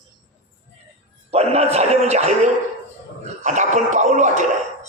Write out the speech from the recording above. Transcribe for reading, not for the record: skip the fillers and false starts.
50 झाले म्हणजे हायवे. आता आपण पाऊल वाटेल आहे.